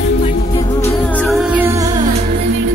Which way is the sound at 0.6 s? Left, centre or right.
Centre.